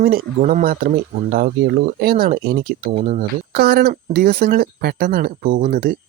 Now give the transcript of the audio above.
ഗുണം മാത്രമേ ഉണ്ടാവുകയുള്ളൂ എന്നാണ് എനിക്ക് തോന്നുന്നത്. കാരണം ദിവസങ്ങൾ പെട്ടെന്നാണ് പോകുന്നത്.